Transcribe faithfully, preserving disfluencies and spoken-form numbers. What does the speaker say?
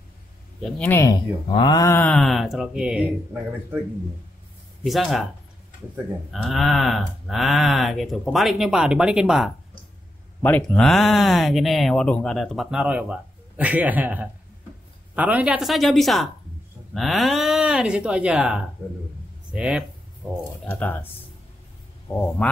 Yang ini. Iya. Wah, colokin. Iki nang listrik iki. Bisa nggak? Listrik ya? Nah, nah gitu. Kebalik nih Pak, dibalikin Pak. Balik. Nah, gini. Waduh, nggak ada tempat naruh ya Pak. Taruhnya di atas aja bisa. Nah, di situ aja. Sip. Oh, di atas. Oh,